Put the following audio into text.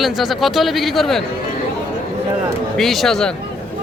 চাচা কত হলে বিক্রি করবেন? 20,000।